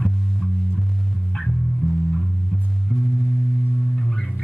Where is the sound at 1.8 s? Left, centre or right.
Left.